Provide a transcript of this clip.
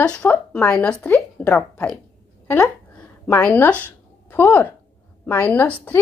-4 -3 drop 5 ହେଲା। -4 -3।